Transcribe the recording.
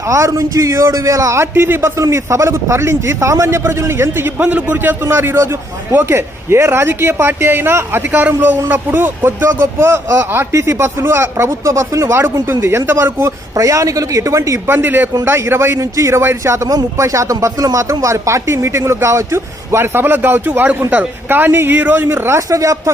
6 నుంచి 7 వేల ఆర్టీసీ బస్సులు మీ సభలకు తరలించి సామాన్య ప్రజలను ఎంత ఇబ్బందులకు గురి చేస్తున్నారు ఈరోజు. ఓకే, ఏ రాజకీయ పార్టీ అయినా అధికారంలో ఉన్నప్పుడు కొద్దో గొప్ప ఆర్టీసీ బస్సులు, ప్రభుత్వ బస్సులను వాడుకుంటుంది. ఎంతవరకు ప్రయాణికులకు ఎటువంటి ఇబ్బంది లేకుండా 20 నుంచి 25%, 30% బస్సులు మాత్రం వారి పార్టీ మీటింగులకు కావచ్చు, వారి సభలకు కావచ్చు వాడుకుంటారు. కానీ ఈ రోజు మీరు రాష్ట్ర వ్యాప్తంగా